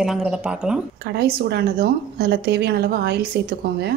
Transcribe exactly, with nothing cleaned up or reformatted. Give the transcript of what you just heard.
செய்யலாங்கிறத பார்க்கலாம். கடாய் சூடானதும் அதில் தேவையான அளவு ஆயில் சேர்த்துக்கோங்க.